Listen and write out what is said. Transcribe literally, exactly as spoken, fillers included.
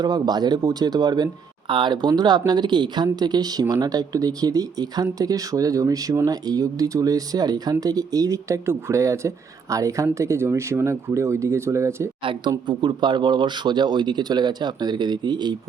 বাজারে পৌঁছে যেতে পারবেন। আর বন্ধুরা, আপনাদেরকে এখান থেকে সীমানাটা একটু দেখিয়ে দিই। এখান থেকে সোজা জমির সীমানা এই অবধি চলে এসেছে, আর এখান থেকে এই দিকটা একটু ঘুরে গেছে, আর এখান থেকে জমির সীমানা ঘুরে ওই দিকে চলে গেছে, একদম পুকুর পাড় বরাবর সোজা ওই দিকে চলে গেছে। আপনাদেরকে দেখিয়ে দিই এই।